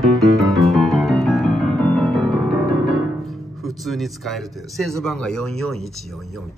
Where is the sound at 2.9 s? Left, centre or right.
Centre.